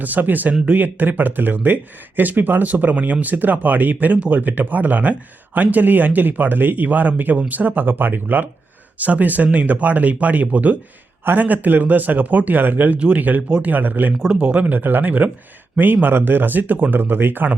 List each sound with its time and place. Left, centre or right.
0.0 s speech: right
14.3 s speech: right